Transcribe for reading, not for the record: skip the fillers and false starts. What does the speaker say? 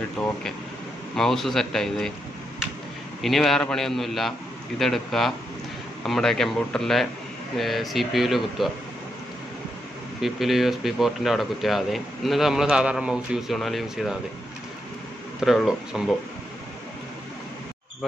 ഇട്ടു. Okay, mouse സെറ്റായത്. ഇനി വേറെ പണിയൊന്നുമില്ല. ഇതെടുക്കുക, നമ്മുടെ കമ്പ്യൂട്ടറിലെ CPU-ൽ കുത്തുക. CPU USB പോർട്ടിന്റെ അവിടെ കുത്തിയാൽ മതി. എന്നിട്ട് നമ്മൾ സാധാരണ മൗസ് യൂസ് ചെയ്യണമെങ്കിൽ യൂസ് ചെയ്താൽ മതി. ഇത്രയേ ഉള്ളൂ സംഭവം.